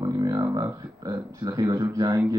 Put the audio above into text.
نیمه اول چیز خیلی راجع به جنگ.